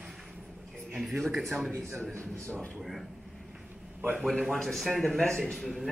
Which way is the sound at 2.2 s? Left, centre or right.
Left.